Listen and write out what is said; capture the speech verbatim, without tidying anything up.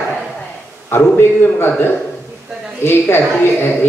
අරූපය කිව්වේ මොකද්ද? ඒක ඇති.